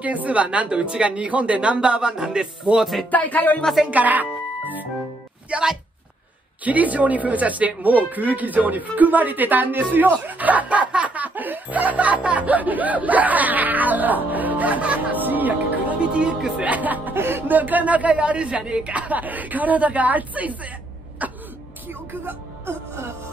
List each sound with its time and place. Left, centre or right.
0.0 s speech: right
2.8 s music: centre
3.1 s speech: left
3.9 s speech: right
5.5 s a woman's voice: right
15.2 s music: right
16.1 s speech: right
16.5 s a woman's voice: right
17.1 s speech: right
17.5 s a woman's voice: right
19.0 s a woman's voice: right